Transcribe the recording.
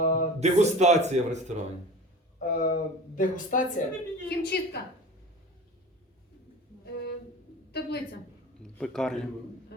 Дегустація в ресторані. Дегустація. Хімчистка. Теплиця. Пекарня.